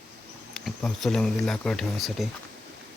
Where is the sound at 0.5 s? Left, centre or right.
Centre.